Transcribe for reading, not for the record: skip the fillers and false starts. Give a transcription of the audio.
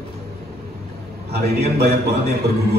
Hari ini kan banyak banget yang berguguran.